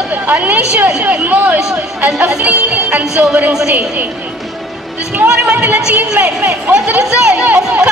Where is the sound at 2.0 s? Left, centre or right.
Centre.